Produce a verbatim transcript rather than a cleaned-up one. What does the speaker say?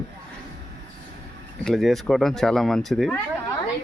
ఇట్లా చేసుకోవడం చాలా మంచిది.